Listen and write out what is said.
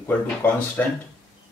Equal to constant.